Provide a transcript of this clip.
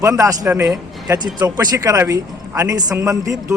बंद असल्याने त्याची चौकशी करावी आणि संबंधित.